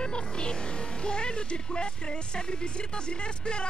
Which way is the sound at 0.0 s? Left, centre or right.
Left.